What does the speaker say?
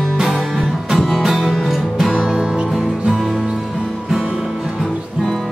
(no speech)